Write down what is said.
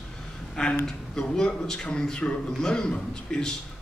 And the work that's coming through at the moment is